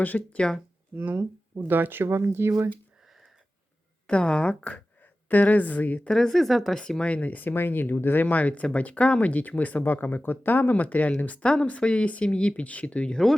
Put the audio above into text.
Життя. Ну, удачі вам, діви. Так, Терези. Терези завтра сімейні люди. Займаються батьками, дітьми, собаками, котами, матеріальним станом своєї сім'ї, підсчитують гроші.